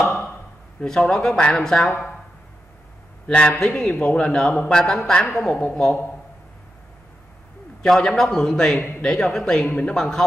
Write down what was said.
Rồi sau đó các bạn làm sao? Làm tiếp cái nghiệp vụ là nợ 1388 có 111 cho giám đốc mượn tiền để cho cái tiền mình nó bằng 0.